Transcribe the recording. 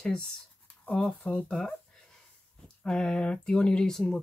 It is awful, but the only reason we're